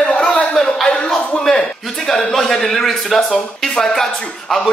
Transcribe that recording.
I don't like men. I love women. You think I did not hear the lyrics to that song? If I catch you, I go.